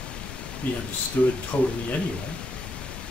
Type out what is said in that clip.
be understood totally anyway.